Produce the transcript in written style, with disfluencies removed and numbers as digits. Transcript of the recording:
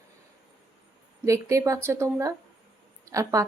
দেখতেই পাচ্ছ তোমরা। আর।